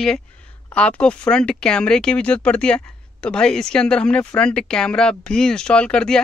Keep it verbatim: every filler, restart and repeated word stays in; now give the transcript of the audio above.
लिए आपको फ्रंट कैमरे की भी जरूरत पड़ती है, तो भाई इसके अंदर हमने फ्रंट कैमरा भी इंस्टॉल कर दिया है।